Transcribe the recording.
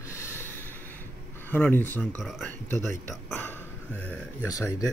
ハラリンさんからいただいた、野菜で。